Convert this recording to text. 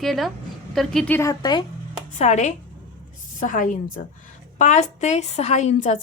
केलं तर किती राहतंय? 6.5 इंच. 5 ते 6 इंचाचा.